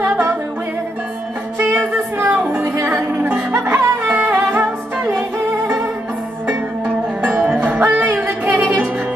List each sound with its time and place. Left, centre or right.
0.1 s music: right
1.6 s music: right
7.5 s music: right